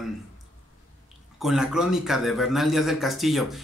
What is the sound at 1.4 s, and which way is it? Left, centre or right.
A man's voice, centre.